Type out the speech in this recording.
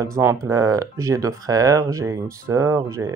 Exemple, j'ai deux frères, j'ai une sœur, j'ai.